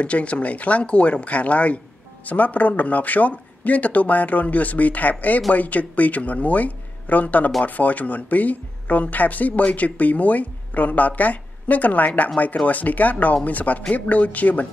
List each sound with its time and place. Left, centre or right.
0.0 s speech: left